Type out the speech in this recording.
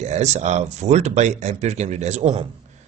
As volt by ampere can be written as ohm.